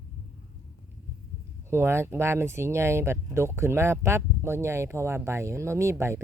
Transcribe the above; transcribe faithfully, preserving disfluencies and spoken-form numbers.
หัวว่ามันสิใหญ่บัดดกขึ้นมาปั๊บบ่ใหญ่เพราะว่าใบมันบ่มีใบ